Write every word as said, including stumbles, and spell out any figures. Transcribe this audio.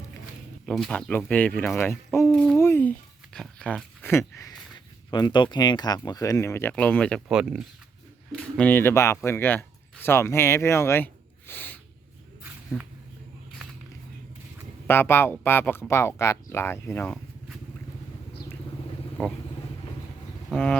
ลมพัดลมเพพี่น้องเลยโอ้ยคักคัก ฝนตกแห้งคักเมื่อคืนนี่มาจากลมมาจากฝน มื้อนี้ได้บ่าวเพิ่นก็ซ่อมแหพี่น้องเอ้ย ปลาเป้าปลาปลากระเป้ากัดหลายพี่น้อง โอ้ อ่า